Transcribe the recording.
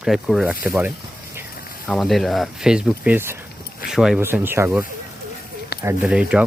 করে রাখতে পারেন। আমাদের Facebook page Shoaib Hossain Sagar @।